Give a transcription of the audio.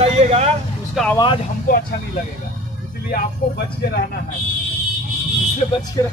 आइएगा उसका आवाज हमको अच्छा नहीं लगेगा, इसलिए आपको बच के रहना है, इससे बच के।